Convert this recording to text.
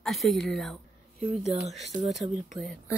I figured it out. Here we go. Still gonna tell me the plan.